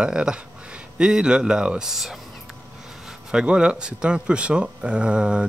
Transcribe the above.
Et le Laos. Fait que voilà, c'est un peu ça.